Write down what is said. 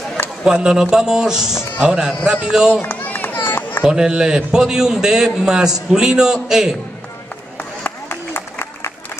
Cuando nos vamos ahora rápido con el podium de masculino E.